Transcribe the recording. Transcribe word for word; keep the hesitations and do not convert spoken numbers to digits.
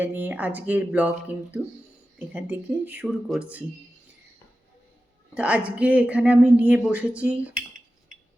নিয়ে আজকের ব্লগ কিন্তু এখান থেকে শুরু করছি। তো আজকে এখানে আমি নিয়ে বসেছি।